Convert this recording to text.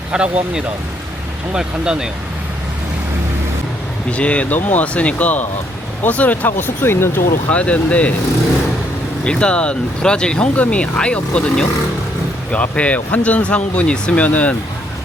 가라고 합니다. 정말 간단해요. 이제 넘어왔으니까 버스를 타고 숙소 있는 쪽으로 가야 되는데 일단 브라질 현금이 아예 없거든요. 이 앞에 환전상분 있으면은.